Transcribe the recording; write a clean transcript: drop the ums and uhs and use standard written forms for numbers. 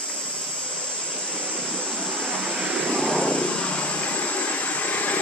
(no speech)